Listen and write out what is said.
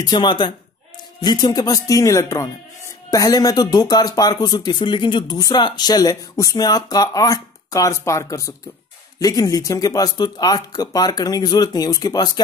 Lithium आता है, lithium के पास 3 इलेक्ट्रॉन है। पहले में तो 2 कार्स पार्क हो सकती है, फिर लेकिन जो दूसरा शेल है उसमें आप 8 कार्स पार्क कर सकते हो। लेकिन लिथियम के पास तो 8 पार्क करने की जरूरत नहीं है, उसके पास क्या